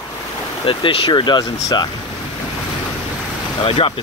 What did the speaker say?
that this sure doesn't suck. Now I dropped